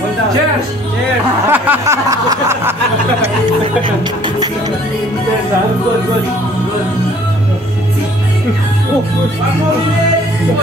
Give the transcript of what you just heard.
Cheers! Cheers! Cheers, good, good, good. One more minute.